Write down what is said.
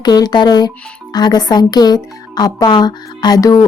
ಕೇಳ್ತಾರೆ. ಆಗ ಸಂಕೇತ್, ಅಪ್ಪ ಅದು.